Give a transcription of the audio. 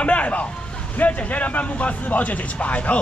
欲爱无？你食这凉拌木瓜丝无？就100个。